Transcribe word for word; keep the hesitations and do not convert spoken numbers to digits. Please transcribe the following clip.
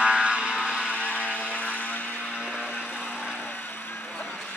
(no speech)